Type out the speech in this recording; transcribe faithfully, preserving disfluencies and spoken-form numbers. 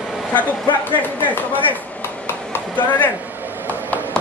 Satu bak guys, guys, coba guys. Bicara Den.